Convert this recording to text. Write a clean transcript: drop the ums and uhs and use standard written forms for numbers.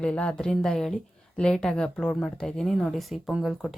ಅದರಿಂದ ಹೇಳಿ ಲೇಟಾಗಿ ಅಪ್ಲೋಡ್ ಮಾಡ್ತಾಯಿದ್ದೀನಿ. ನೋಡಿ, ಸಿಹಿ ಪೊಂಗಲ್ ಕೊಟ್ಟು.